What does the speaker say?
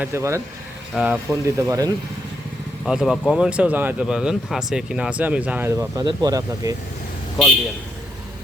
পারেন, ফোন দিতে পারেন, অথবা কমেন্টসেও জানাতে পারেন আছে কি না আছে, আমি জানাই দেবো আপনাদের, পরে আপনাকে কল দিয়েন।